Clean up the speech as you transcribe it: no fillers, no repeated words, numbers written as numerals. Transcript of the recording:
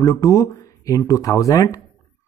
W2 into 1000।